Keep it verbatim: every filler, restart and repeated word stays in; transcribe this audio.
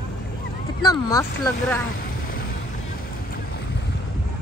कितना मस्त लग रहा है।